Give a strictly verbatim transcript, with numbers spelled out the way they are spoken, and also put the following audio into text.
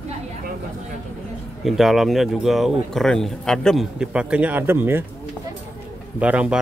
Di dalamnya juga uh keren nih, adem, dipakainya adem ya. Barang-barang.